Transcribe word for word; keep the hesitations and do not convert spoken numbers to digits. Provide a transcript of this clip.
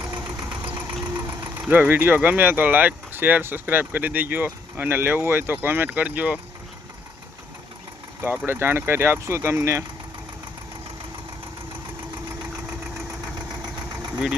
જો વિડીયો ગમે તો like, share, subscribe કરી દેજો અને લેવું હોય તો કોમેન્ટ કરજો, તો આપણે જાણકારી આપશું તમને. વિડીયો.